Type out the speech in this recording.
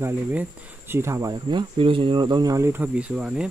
ကလည်းပဲရှိထားပါတယ်ခင်ဗျာ။ပြီးလို့ရှိရင်ကျွန်တော်တို့3ညလေးထွက်ပြီဆိုတာနဲ့။